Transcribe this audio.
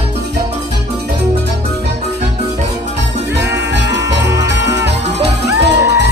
(no speech)